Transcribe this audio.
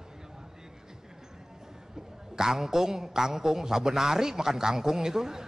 Kangkung, kangkung, saben hari makan kangkung itu.